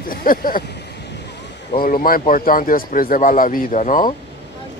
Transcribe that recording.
Lo más importante es preservar la vida, ¿no?